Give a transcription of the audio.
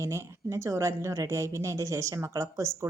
പിന്നെ ചോറെല്ലാം റെഡിയായി. പിന്നെ അതിന്റെ ശേഷം മക്കളൊക്കെ സ്കൂൾ.